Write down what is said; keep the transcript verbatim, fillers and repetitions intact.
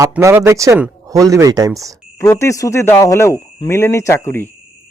আপনারা দেখছেন হলদিবাড়ি টাইমস। প্রতিশ্রুতি দেওয়া হলেও মেলেনি চাকরি।